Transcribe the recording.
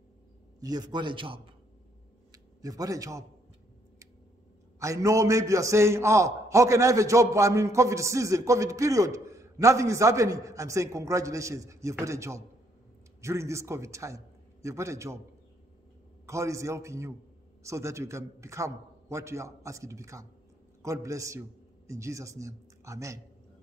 You have got a job. You've got a job. I know maybe you're saying, oh, how can I have a job? I'm in COVID season, COVID period. Nothing is happening. I'm saying congratulations, you've got a job. During this COVID time, you've got a job. God is helping you so that you can become what you are asking to become. God bless you. In Jesus' name, amen.